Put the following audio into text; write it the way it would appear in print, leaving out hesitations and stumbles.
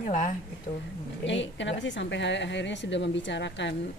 Lah gitu. Jadi kenapa sih sampai akhirnya sudah membicarakan?